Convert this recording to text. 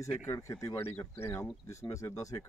20 एकड़ खेती बाड़ी करते हैं हम, जिसमें से 10 एकड़।